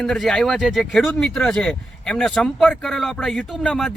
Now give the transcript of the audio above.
અંદર જે આવ્યા છે, જે ખેડૂત મિત્ર છે, એમને સંપર્ક કરેલો આપણા યુટ્યુબના માધ્યમ.